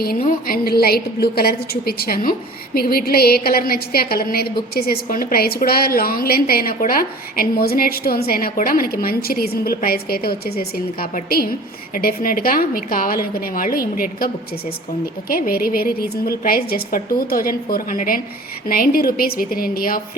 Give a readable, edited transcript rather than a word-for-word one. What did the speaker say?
Green and light blue colour చూపించాను. మీకు వీటిలో ఏ కలర్ నచ్చితే ఆ కలర్ అనేది బుక్ చేసేసుకోండి. ప్రైస్ కూడా లాంగ్ లెంత్ అయినా కూడా and moissanite stones అయినా కూడా మనకి మంచి రీజనబుల్ ప్రైస్కి అయితే వచ్చేసేసింది కాబట్టి డెఫినెట్గా మీకు కావాలనుకునే వాళ్ళు ఇమీడియట్గా బుక్ చేసేసుకోండి. Okay, very very reasonable price, just for ₹2490 within India.